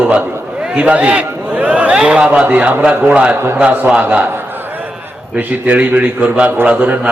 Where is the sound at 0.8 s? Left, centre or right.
Right.